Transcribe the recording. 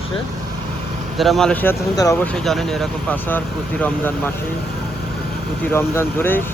যারা মালয়েশিয়াতে আছেন তারা অবশ্যই জানেন এরকম পাসার প্রতি রমজান মাসে, প্রতি রমজান জুড়েই।